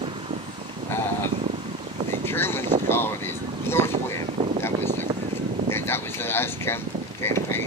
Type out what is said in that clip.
The Germans call it is Northwind. That was the last campaign.